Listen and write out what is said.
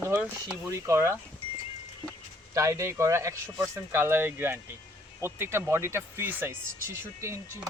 সুন্দর শিবুরি করা, টাইডাই করা, 100% কালারের গ্যারান্টি। প্রত্যেকটা বডিটা ফ্রি সাইজ, 66 ইঞ্চি।